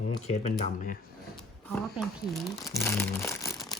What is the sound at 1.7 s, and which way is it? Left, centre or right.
Speech, centre.